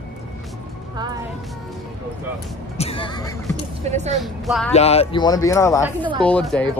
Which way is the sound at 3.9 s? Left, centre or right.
Centre.